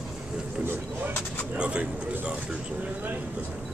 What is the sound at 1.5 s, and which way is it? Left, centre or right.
Speech, right.